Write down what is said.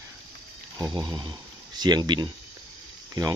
โอ้โห เสียงบิน พี่น้อง